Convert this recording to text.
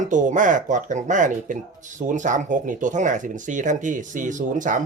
ตัวมากอดกันมานี่เป็น036นี่ตัวทั้งหน้าสิเป็น4ทันที4036